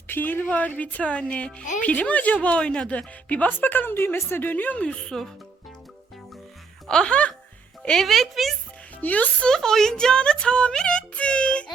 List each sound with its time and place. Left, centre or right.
0.1 s speech: left; by 3.1 s centre
3.2 s a woman's voice: left
4.9 s a woman's voice: centre
6.8 s a woman's voice: centre
7.8 s music: centre
8.0 s speech: centre
9.0 s speech: left
9.5 s a woman's voice: centre